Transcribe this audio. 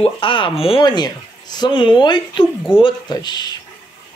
A amônia são 8 gotas.